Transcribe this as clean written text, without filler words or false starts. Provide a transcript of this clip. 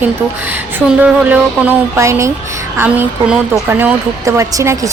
কিন্তু সুন্দর হলেও কোনো উপায় নেই, আমি কোনো দোকানেও ঢুকতে পারছি না। কিছু।